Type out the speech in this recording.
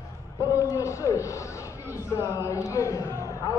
Polonia 6, Świnka 1.